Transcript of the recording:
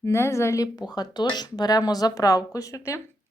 Не заліпуха. Тож беремо заправку сюди.